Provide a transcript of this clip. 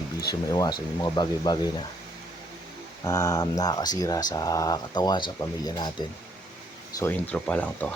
Bisyo, maiwasan yung mga bagay-bagay na nakakasira sa katawan, sa pamilya natin. So intro pa lang to.